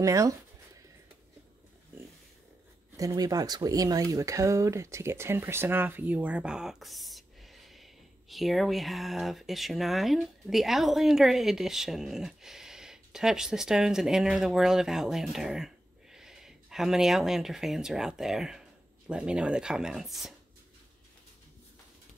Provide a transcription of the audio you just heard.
Email. Then Webox will email you a code to get 10% off your box. Here we have issue 9, the Outlander edition. Touch the stones and enter the world of Outlander. How many Outlander fans are out there? Let me know in the comments.